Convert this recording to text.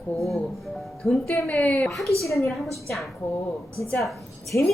돈 때문에 하기 싫은 일 하고 싶지 않고 진짜 재미.